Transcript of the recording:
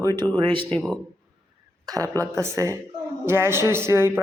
একটু রেস্ট নিব, খারাপ লাগতেছে। যাই শুইছি ওই।